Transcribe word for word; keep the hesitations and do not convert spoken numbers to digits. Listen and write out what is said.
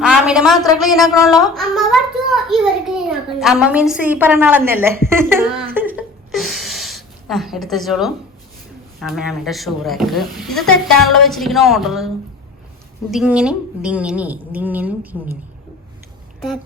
ആമിയുടെ മാത്രം ക്ലീൻ ആക്കണുള്ളൂ. അമ്മ പറഞ്ഞു ഇവർ ക്ലീൻ ആക്കണം. അമ്മ മീൻസ് ഈ പറയുന്ന ആളെന്നെയല്ലേ? ആ, എടുത്ത് വെച്ചോളൂ. ആമ, ആമിയുടെ ഷൂ റാക്ക്. ഇത് തെറ്റാണല്ലോ വെച്ചിരിക്കുന്ന ഓർഡർ. ഇതിങ്ങനെ, ഇതിങ്ങനെ, ഇതിങ്ങനെ, ഇതിങ്ങനെ.